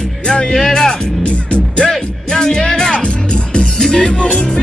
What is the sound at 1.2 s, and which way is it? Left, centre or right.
Music, left.